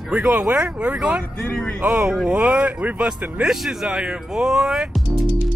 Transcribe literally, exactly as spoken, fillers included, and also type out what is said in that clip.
We going where? Where we going? Oh, what? We busting missions out here, boy.